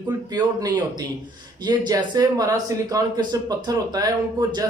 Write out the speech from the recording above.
बिल्कुल प्योर नहीं होती। ये जैसे हमारा सिलिकॉन क्रिस्टल पत्थर होता है, उनको जस्ट।